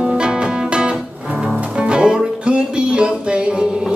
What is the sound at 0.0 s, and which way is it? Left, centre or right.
Music, centre.